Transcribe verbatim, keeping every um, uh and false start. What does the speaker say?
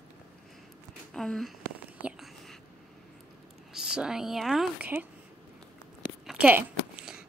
Um, yeah. So, yeah, okay. Okay.